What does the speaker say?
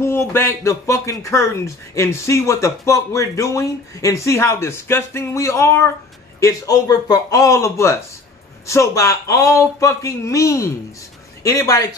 Pull back the fucking curtains and see what the fuck we're doing and see how disgusting we are, it's over for all of us. So by all fucking means, anybody.